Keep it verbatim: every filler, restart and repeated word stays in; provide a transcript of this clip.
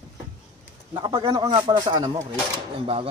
Nakapag ano ka nga pala sa ano mo, Chris? Yung bago.